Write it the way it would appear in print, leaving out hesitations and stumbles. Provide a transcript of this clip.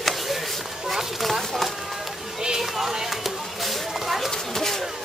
Polako, polako. Ej, hvala.